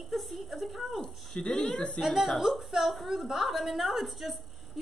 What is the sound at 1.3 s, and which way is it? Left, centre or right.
Speech, centre.